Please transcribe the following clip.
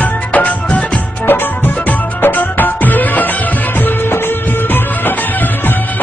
(no speech)